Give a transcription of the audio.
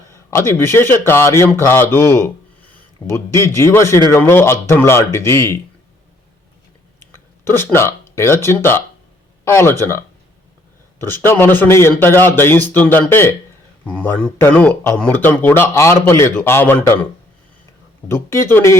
అది విశేష కార్యం కాదు. బుద్ధి జీవ శరీరంలో అద్దం లాంటిది. తృష్ణ లేదా చింత, ఆలోచన. తృష్ణ మనసుని ఎంతగా దహిస్తుందంటే మంటను అమృతం కూడా ఆర్పలేదు ఆ మంటను. దుఃఖితుని.